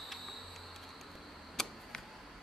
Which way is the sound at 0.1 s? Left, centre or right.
Centre.